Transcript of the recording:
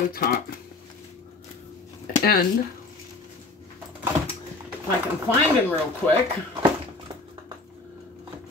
The top. And if I can find him real quick.